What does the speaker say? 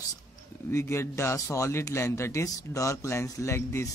We get the solid line, that is dark lines like this.